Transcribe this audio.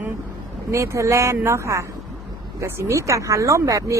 เนเธอร์แลนด์เนาะค่ะ ก็สิมีกังหันลมแบบนี้